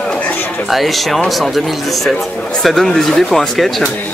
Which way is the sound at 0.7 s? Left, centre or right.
Centre.